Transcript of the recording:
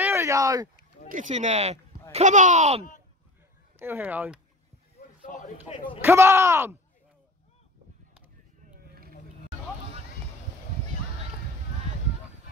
Here we go. Get in there. Come on. Here we go. Come on.